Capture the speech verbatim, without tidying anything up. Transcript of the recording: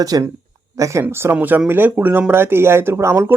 বলেছেন, দেখেন সূরা মুজাম্মিলের কুড়ি নম্বর আয়াতে এই আয়াতের উপর আমল।